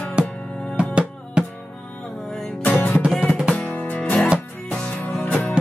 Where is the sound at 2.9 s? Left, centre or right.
Centre.